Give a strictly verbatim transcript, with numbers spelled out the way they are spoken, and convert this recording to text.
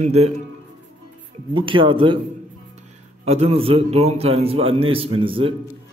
Şimdi bu kağıdı adınızı, doğum tarihinizi ve anne isminizi